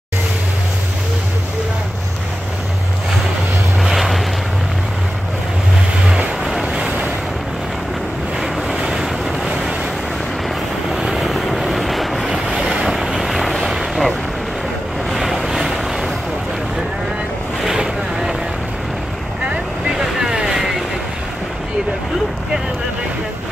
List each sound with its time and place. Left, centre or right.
3.8 s vehicle: centre
6.6 s vehicle: centre
8.4 s vehicle: centre
10.9 s vehicle: centre
12.3 s vehicle: centre
17.6 s boat: centre
19.9 s boat: centre